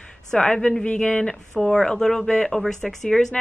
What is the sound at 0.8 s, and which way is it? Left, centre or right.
Speech, left.